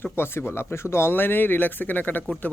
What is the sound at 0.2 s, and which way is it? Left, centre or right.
Speech, left.